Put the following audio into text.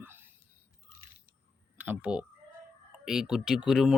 അപ്പോൾ ഈ കുറ്റിക്കുരുമുളക്.